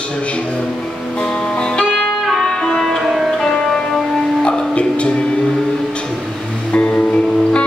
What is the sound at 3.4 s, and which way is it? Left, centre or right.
Music, centre.